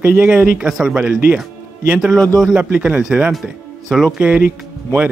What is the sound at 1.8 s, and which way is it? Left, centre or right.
Speech, right.